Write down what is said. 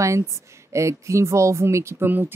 Que envolve uma equipa.